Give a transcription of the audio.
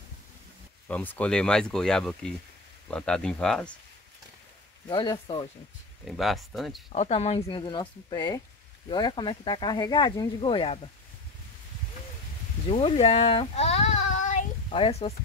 Vamos colher mais goiaba aqui plantada em vaso. E olha só, gente. Tem bastante. Olha o tamanhozinho do nosso pé. E olha como é que tá carregadinho de goiaba. Júlia! Oi! Olha as suas